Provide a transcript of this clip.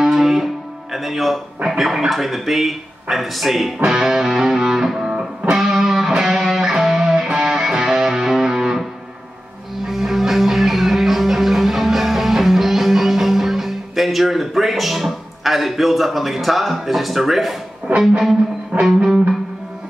D, and then you're moving between the B and the C. Then during the bridge, as it builds up on the guitar, there's just a riff.